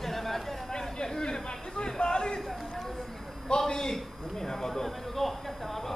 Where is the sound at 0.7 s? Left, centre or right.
Left.